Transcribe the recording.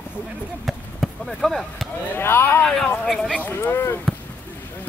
Komm her, komm her! Ja, ja, schön.